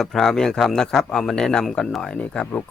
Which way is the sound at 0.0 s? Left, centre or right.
Centre.